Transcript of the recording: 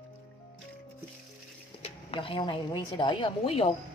Giò heo này Nguyên sẽ để muối vô.